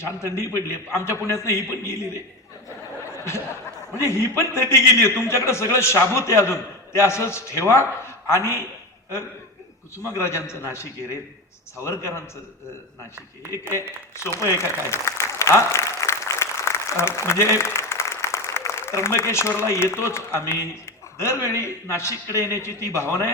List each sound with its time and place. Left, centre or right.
0.0 s a man's voice: left
4.0 s a man's voice: left
10.2 s a man's voice: left
14.4 s a man's voice: left